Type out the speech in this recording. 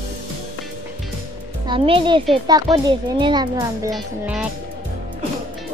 Mami di situ, aku di sini sambil ambil snack.